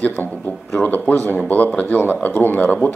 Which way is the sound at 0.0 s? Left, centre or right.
Left.